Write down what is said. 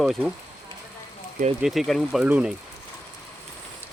છું કે જેથી કરીને હું પલળું નહીં.